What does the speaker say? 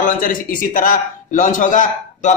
Launcher इसी तरह launch होगा। तो आप